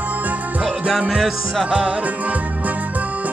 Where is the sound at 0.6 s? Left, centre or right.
Centre.